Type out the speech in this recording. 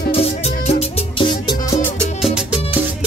(no speech)